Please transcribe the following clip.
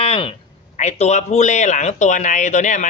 งไอตัวผู้เล่หลังตัวในตัวเนี้ยมัน